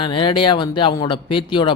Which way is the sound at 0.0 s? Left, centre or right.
Centre.